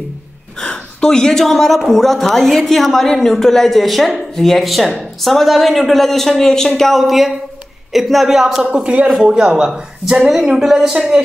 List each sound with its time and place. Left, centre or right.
0.6 s a man's voice: centre
6.8 s a man's voice: centre
8.6 s speech: right